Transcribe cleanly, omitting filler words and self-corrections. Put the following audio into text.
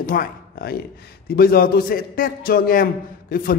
Thoại. Đấy. Thì bây giờ tôi sẽ test cho anh em cái phần.